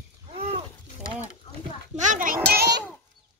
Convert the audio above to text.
មកកន្លែងចេ។